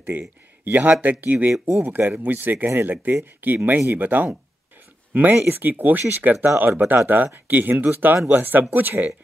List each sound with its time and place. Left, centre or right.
0.0 s speech: right